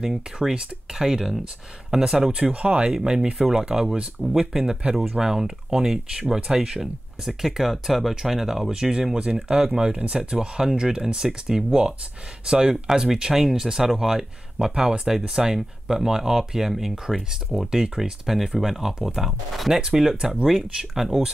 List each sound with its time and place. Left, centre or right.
0.4 s speech: centre
2.3 s speech: right
17.1 s speech: centre
17.6 s speech: centre
18.2 s speech: centre
19.7 s speech: centre